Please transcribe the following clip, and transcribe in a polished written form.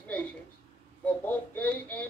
Nations, for both they and